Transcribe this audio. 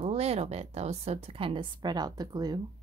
A little bit though, so to kind of spread out the glue.